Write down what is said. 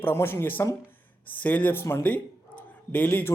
Promotion చేస్తాం, sale చేస్తామండి daily.